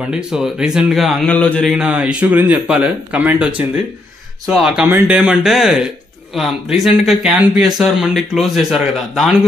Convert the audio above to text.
అండి. సో రీసెంట్గా అంగల్లో జరిగిన ఇష్యూ గురించి చెప్పాలి. కమెంట్ వచ్చింది. సో ఆ కమెంట్ ఏమంటే, రీసెంట్గా can PSR Mandi close చేశారు కదా, దాని